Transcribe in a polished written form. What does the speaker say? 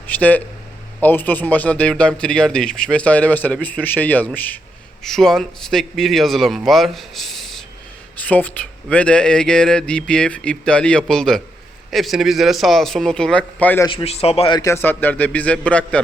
İşte Ağustos'un başında devir daim trigger değişmiş vesaire vesaire, bir sürü şey yazmış. Şu an stack 1 yazılım var. Soft ve de EGR DPF iptali yapıldı. Hepsini bizlere sağ son not olarak paylaşmış. Sabah erken saatlerde bize bıraktı.